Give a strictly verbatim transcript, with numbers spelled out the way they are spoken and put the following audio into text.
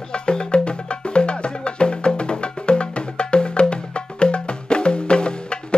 لا سير واش.